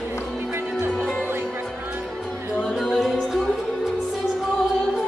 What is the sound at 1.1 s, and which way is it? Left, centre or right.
Music, right.